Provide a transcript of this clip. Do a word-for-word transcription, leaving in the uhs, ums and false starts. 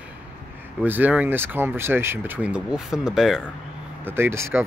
It was during this conversation between the wolf and the bear that they discovered.